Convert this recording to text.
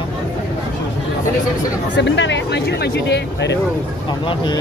Sebentar ya, maju, maju deh. Pelan-pelan.